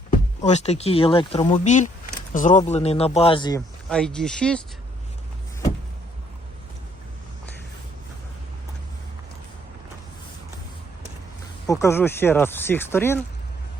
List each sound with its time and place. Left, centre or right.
0.4 s speech: left
3.8 s speech: centre
11.6 s speech: centre